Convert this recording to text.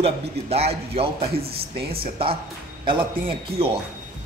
Durabilidade, de alta resistência, tá? Ela tem aqui, ó,